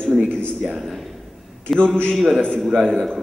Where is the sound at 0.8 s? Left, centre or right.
Centre.